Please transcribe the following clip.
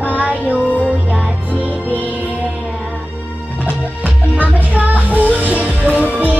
Пою я тебе. Мамочка учит.